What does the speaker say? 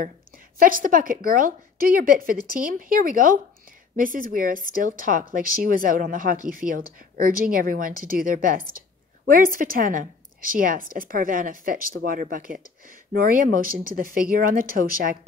Fetch the bucket, girl. Do your bit for the team. Here we go. Mrs. Weera still talked like she was out on the hockey field, urging everyone to do their best. Where's Fatana? She asked as Parvana fetched the water bucket. Noria motioned to the figure on the tow shack.